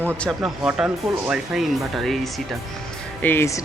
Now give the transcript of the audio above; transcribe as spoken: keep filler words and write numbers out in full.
হচ্ছে আপনার hot and cool wifi inverter. এই এসিটা এই এসিটা।